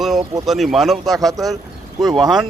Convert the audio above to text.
પોતાની માનવતા ખાતર કોઈ વાહન.